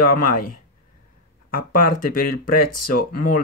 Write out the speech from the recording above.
Mai, a parte per il prezzo molto.